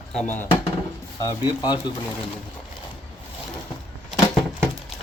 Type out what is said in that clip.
ஆமாங்க, அப்படியே பார்சல் பண்ணிட வேண்டியது.